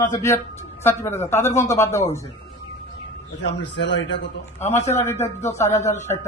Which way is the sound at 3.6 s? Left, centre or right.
Left.